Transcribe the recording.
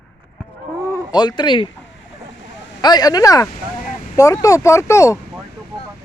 Oh, all three. Ay, ano na? Porto, Porto.